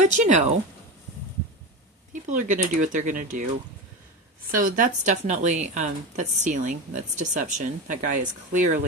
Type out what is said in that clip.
But you know, people are going to do what they're going to do. So that's definitely, that's stealing. That's deception. That guy is clearly